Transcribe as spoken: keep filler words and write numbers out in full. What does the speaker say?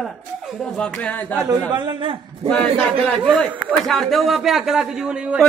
بابے اے آ لوئی بنھ لینے۔ اوئے اگ لگ گئی اوئے، اوئے چھڈ دیو بابے، اگ لگ جو۔ نہیں اوئے۔